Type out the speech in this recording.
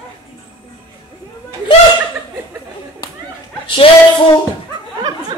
Shefu.